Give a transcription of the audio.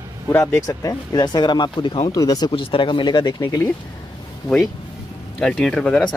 पूरा आप देख सकते हैं। इधर से अगर हम आपको दिखाऊं तो इधर से कुछ इस तरह का मिलेगा देखने के लिए, वही अल्टरनेटर वगैरह।